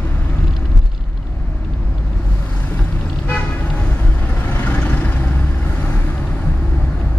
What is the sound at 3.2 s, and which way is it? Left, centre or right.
Toot, centre.